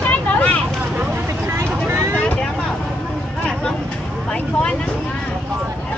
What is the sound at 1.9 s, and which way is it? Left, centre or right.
Vehicle, right.